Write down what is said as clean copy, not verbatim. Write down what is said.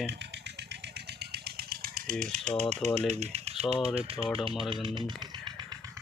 ये साथ वाले भी सारे प्लाट हमारे गंदम के।